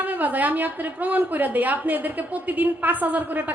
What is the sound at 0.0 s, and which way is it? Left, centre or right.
A woman's voice, right.